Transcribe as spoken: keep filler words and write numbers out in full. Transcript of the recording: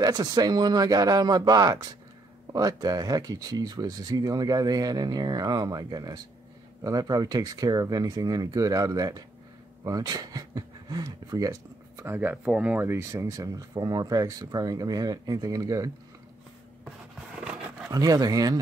That's the same one I got out of my box. What the hecky cheese whiz? Is he the only guy they had in here? Oh my goodness. Well, that probably takes care of anything any good out of that bunch. If we got, I got four more of these things and four more packs, it probably ain't gonna be anything any good. On the other hand,